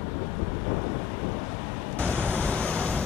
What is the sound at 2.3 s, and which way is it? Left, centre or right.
Vehicle, left.